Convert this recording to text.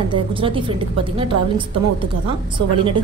அந்த குஜராத்தி ஃப்ரெண்டுக்கு பார்த்தீங்கன்னா ட்ராவலிங் சுத்தமாக ஒத்துக்காதான். ஸோ வழிநடு.